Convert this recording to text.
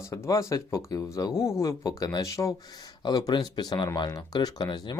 20, поки загуглив, поки знайшов. Але в принципі це нормально. Кришка не знімається.